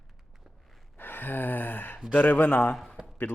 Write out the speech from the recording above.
Деревина.